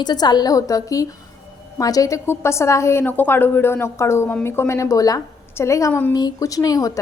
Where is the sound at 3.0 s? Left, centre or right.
Left.